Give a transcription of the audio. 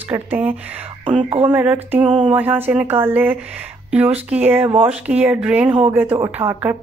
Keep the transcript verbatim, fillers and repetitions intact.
करते हैं, उनको मैं रखती हूँ। वहाँ से निकाले, यूज़ किए, वॉश किए, ड्रेन हो गए तो उठाकर।